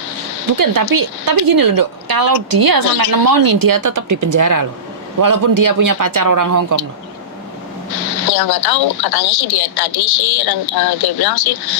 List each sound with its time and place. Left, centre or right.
0.5 s a woman's voice: right
7.9 s a woman's voice: left